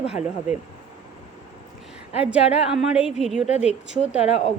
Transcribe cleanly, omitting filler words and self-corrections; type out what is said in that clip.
ভালো হবে। আর যারা আমার এই ভিডিওটা দেখছো তারা।